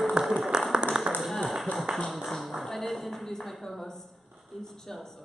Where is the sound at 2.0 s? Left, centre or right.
Centre.